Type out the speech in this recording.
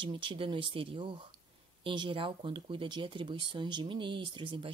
Admitida no exterior, em geral quando cuida de atribuições de ministros, embaixadores.